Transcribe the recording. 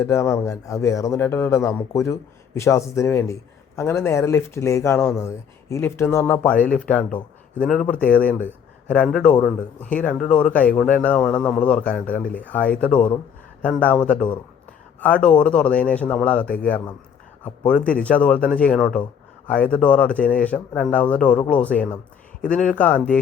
ഇറങ്ങാൻ. അത് വേറെ ഒന്നും കേട്ടോ, നമുക്കൊരു വിശ്വാസത്തിന് വേണ്ടി. അങ്ങനെ നേരെ ലിഫ്റ്റിലേക്കാണ് വന്നത്. ഈ ലിഫ്റ്റ് എന്ന് പറഞ്ഞാൽ പഴയ ലിഫ്റ്റാണ് കേട്ടോ. ഇതിനൊരു പ്രത്യേകതയുണ്ട്, രണ്ട് ഡോറുണ്ട്. ഈ രണ്ട് ഡോറ് കൈകൊണ്ട് തന്നെ വേണം നമ്മൾ തുറക്കാനായിട്ട്. കണ്ടില്ലേ, ആദ്യത്തെ ഡോറും രണ്ടാമത്തെ ഡോറും. ആ ഡോറ് തുറന്നതിന് ശേഷം നമ്മൾ അകത്തേക്ക് കയറണം. അപ്പോഴും തിരിച്ച് അതുപോലെ തന്നെ ചെയ്യണം കേട്ടോ. ആദ്യത്തെ ഡോർ അടച്ചതിന് ശേഷം രണ്ടാമത്തെ ഡോറ് ക്ലോസ് ചെയ്യണം. ഇതിനൊരു കാന്തിക.